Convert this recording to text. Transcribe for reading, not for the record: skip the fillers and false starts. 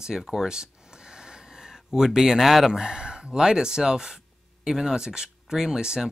Of course, would be an atom. Light itself, even though it's extremely simple,